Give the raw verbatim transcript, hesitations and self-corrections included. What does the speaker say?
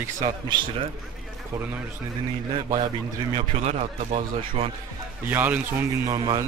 Eksi altmış lira. Koronavirüs nedeniyle bayağı bir indirim yapıyorlar. Hatta bazıları şu an yarın son gün normalde.